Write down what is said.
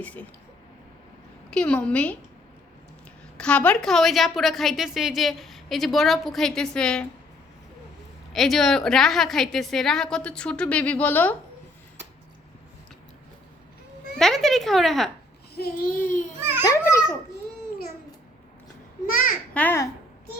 কি মাম্মি খাবার খাও? এই যে আপুরা খাইতেছে, এই যে বড় আপু খাইতেছে, এই যে রাহা খাইতেছে। রাহা কত ছোট বেবি বলো। তাড়াতাড়ি খাও রাহা, তাড়াতাড়ি খাও। হ্যাঁ।